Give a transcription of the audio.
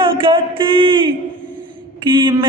गति कि।